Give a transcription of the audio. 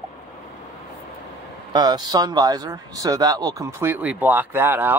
Sun visor, so that will completely block that out.